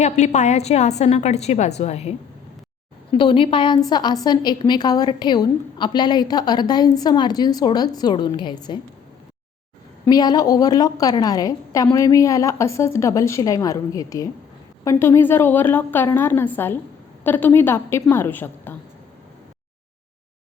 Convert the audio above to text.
ही आपली पायाची आसनाकडची बाजू आहे. दोन्ही पायांचं आसन एकमेकावर ठेवून आपल्याला इथं अर्धा इंच मार्जिन सोडत जोडून घ्यायचे. मी याला ओव्हरलॉक करणार आहे, त्यामुळे मी याला असंच डबल शिलाई मारून घेते. पण तुम्ही जर ओव्हरलॉक करणार नसाल तर तुम्ही दाबटीप मारू शकता.